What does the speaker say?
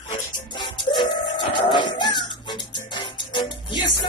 Y esta.